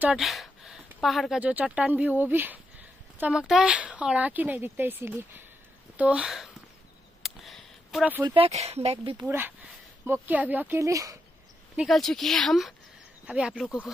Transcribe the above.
पहाड़ का जो चट्टान भी वो भी चमकता है और आँख ही नहीं दिखता, इसीलिए तो पूरा full pack, bag भी पूरा बोक के अभी अकेले निकल चुकी है हम। अभी आप लोगों को।